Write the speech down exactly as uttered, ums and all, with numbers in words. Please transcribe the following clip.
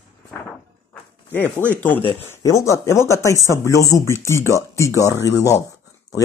E, pogledajte ovde, evo ga, evo ga taj sabljozubi tiga, tigar ili lav.